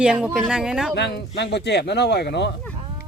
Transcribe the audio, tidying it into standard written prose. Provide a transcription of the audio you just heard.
ຽງບໍ່ເປັນນັ່ງไงเนาะ นั่งบ่เจ็บนะเนาะไว้กันเนาะ.